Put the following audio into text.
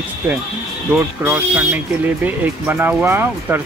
पे road cross करने के लिए भी एक बना हुआ उतर।